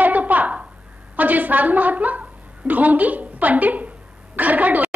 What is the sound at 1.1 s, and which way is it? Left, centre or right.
A woman's voice, right.